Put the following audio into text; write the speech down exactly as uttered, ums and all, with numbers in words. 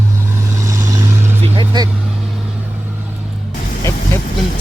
สิงห์ไฮเทค เอฟ เอฟ หนึ่ง